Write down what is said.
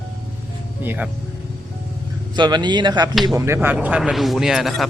นี่ครับ ส่วนวันนี้นะครับที่ผมได้พาทุกท่านมาดูเนี่ยนะครับ